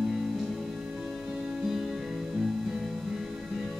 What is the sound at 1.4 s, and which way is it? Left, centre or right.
Music, centre.